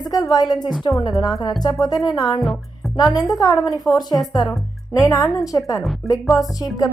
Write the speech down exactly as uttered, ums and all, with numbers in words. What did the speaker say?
Physical violence ఇష్టం ఉండదు. నాకు నచ్చకపోతే నేను ఆడను. నన్ను ఎందుకు ఆడమని ఫోర్స్ చేస్తారు? నేను ఆడనని చెప్పాను. బిగ్ బాస్ చీప్గా.